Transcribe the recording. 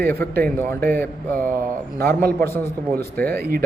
Effect అయిందో, అంటే normal పర్సన్స్తో పోలిస్తే ఈ.